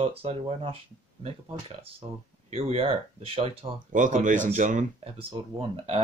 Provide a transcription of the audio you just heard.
Decided why not make a podcast. So here we are, the Shite Talk. Welcome, ladies and gentlemen. Episode 1.